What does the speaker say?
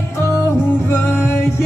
Over.